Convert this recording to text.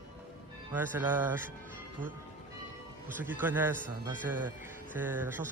Ouais, c'est la... Pour ceux qui connaissent, ben c'est la chanson.